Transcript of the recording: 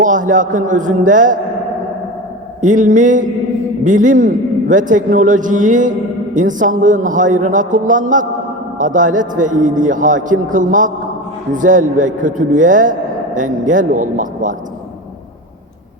Bu ahlakın özünde ilmi, bilim ve teknolojiyi insanlığın hayrına kullanmak, adalet ve iyiliği hakim kılmak, güzel ve kötülüğe engel olmak vardır.